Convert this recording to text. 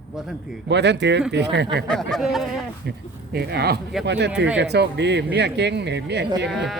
ว่าท่านถือ บ่ท่านถือติ เอาบ่ท่านถือก็โชคดี เมียเก่งนี่เมียเก่ง